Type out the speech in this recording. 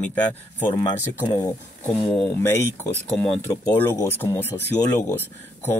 Permita formarse como médicos, como antropólogos, como sociólogos,